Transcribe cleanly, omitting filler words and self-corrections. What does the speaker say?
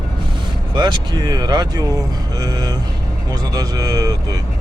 Флешки, радіо, можна навіть той.